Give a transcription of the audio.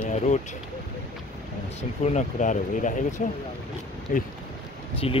यहाँ रोड सम्पूर्ण कुराहरू भइराखेको छ। चिली।